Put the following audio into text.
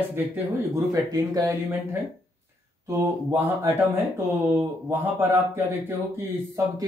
देखते हो, ये ग्रुप 18 का एलिमेंट है, तो वहां एटम है, तो वहां पर आप क्या देखते हो कि सबके।